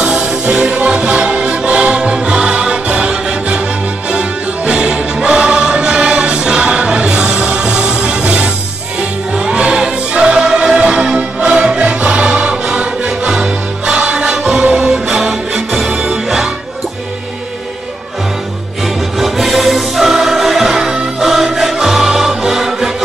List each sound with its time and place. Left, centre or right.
0.0 s music: centre
19.1 s music: centre